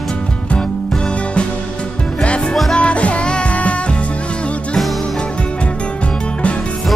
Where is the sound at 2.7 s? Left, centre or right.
Left.